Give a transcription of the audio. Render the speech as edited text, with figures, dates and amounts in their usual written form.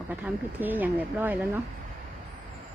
ก็ทำพิธีอย่างเรียบร้อยแล้วเนาะ